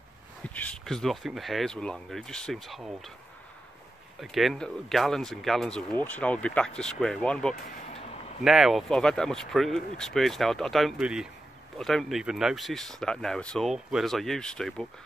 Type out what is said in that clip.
It just, because I think the hairs were longer, it just seemed to hold, again, gallons and gallons of water, and I would be back to square one. But now I've had that much experience now, I don't even notice that now at all, whereas I used to. But